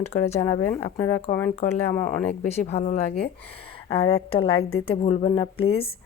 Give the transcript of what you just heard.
করে জানাবেন। আপনারা কমেন্ট করলে আমার অনেক বেশি ভালো লাগে। আর একটা লাইক দিতে ভুলবেন না প্লিজ।